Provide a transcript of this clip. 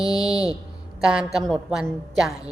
การกำหนดวันจ่าย